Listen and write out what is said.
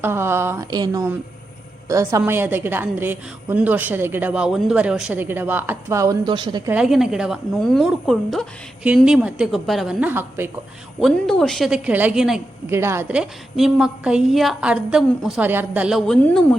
ಏನು ಸಮಯದ ಗಿಡ, ಅಂದರೆ 1 ವರ್ಷದ ಗಿಡವ, 1.5 ವರ್ಷದ ಗಿಡವ ಅಥವಾ 1 ವರ್ಷದ ಕೆಳಗಿನ ಗಿಡವ ನೋಡಿಕೊಂಡು ಹಿಂಡಿ ಮತ್ತು ಗೊಬ್ಬರವನ್ನು ಹಾಕಬೇಕು. 1 ವರ್ಷದ ಕೆಳಗಿನ ಗಿಡ ಆದರೆ ನಿಮ್ಮ ಕೈಯ ಅರ್ಧ, ಸಾರಿ, ಅರ್ಧ ಅಲ್ಲ, ಒಂದು.